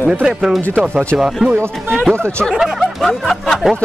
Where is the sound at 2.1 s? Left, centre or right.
Right.